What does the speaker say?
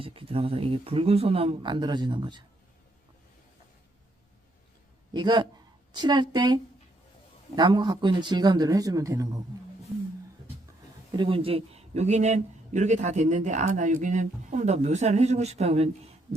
이렇게 들어가서 이게 붉은 소나무 만들어지는 거죠. 얘가 칠할 때 나무가 갖고 있는 질감들을 해주면 되는 거고. 그리고 이제 여기는 이렇게 다 됐는데, 아, 나 여기는 조금 더 묘사를 해주고 싶어요. 그러면.